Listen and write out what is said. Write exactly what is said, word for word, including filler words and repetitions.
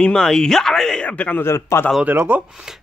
Misma ahí pegándote el patadote, loco.